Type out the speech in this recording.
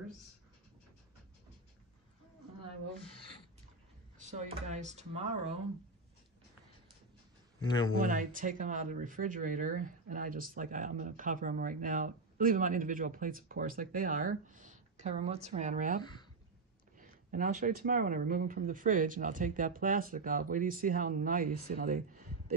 I will show you guys tomorrow when I take them out of the refrigerator, and I just like, I'm going to cover them right now. Leave them on individual plates, of course, like they are. Cover them with saran wrap. And I'll show you tomorrow when I remove them from the fridge, and I'll take that plastic off. Wait till you see how nice, you know, they